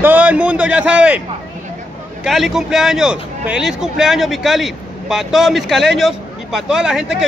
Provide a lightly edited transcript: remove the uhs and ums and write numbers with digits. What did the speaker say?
Todo el mundo ya sabe, Cali cumpleaños, feliz cumpleaños mi Cali, para todos mis caleños y para toda la gente que